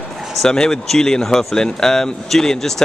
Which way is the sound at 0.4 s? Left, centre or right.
Centre.